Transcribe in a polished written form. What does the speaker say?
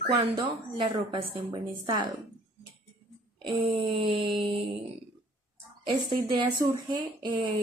Cuando la ropa esté en buen estado. Esta idea surge.